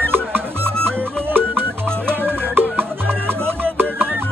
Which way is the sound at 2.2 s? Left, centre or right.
Right.